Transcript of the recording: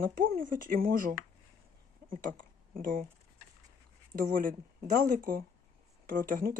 Наповнювач і можу отак доволі далеко протягнути.